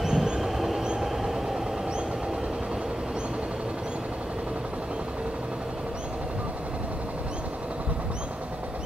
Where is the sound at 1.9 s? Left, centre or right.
Right.